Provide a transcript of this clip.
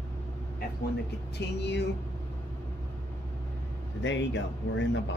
F1 to continue. So there you go, we're in the